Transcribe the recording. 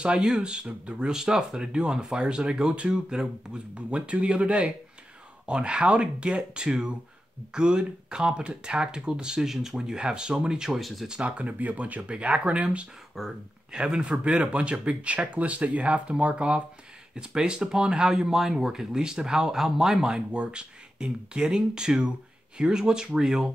I use, the real stuff that I do on the fires that I go to, that I went to the other day, on how to get to good, competent tactical decisions when you have so many choices. It's not going to be a bunch of big acronyms or, heaven forbid, a bunch of big checklists that you have to mark off. It's based upon how your mind works, at least of how my mind works in getting to here's what's real.